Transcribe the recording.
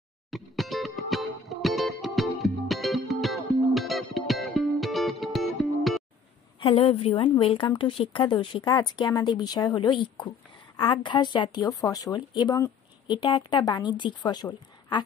Hello everyone, welcome to Shikshadarshika. আজকে আমাদের বিষয় হলো ইক্ষু, আখ ঘাস জাতীয় ফসল এবং এটা একটা বাণিজ্যিক ফসল। আখ।